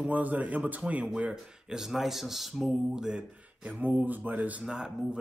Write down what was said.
Ones that are in between where it's nice and smooth and it moves, but it's not moving.